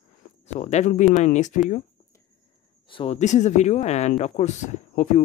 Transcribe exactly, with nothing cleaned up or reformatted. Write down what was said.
So that will be in my next video. So this is the video, and of course hope you